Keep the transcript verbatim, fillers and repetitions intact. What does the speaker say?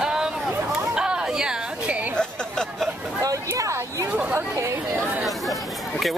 Um, uh, yeah, okay. Uh, yeah, you, okay. Okay.